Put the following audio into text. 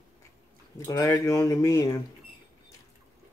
I'm glad you're on the mend.